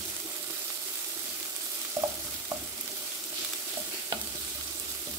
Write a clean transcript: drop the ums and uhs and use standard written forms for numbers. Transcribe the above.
(no speech)